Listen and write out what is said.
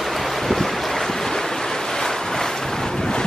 (no speech)